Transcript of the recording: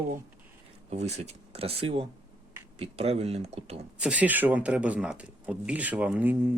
Висить красиво під правильним кутом. Це все, що вам треба знати. От більше вам.